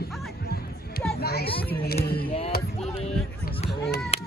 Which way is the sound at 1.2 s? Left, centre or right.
Left.